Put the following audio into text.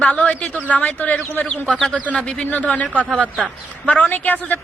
ভালো হইতি তোর জামাই তোর এরকম এরকম কথা কইতো না, বিভিন্ন ধরনের কথাবার্তা। আবার অনেকে আছে যে।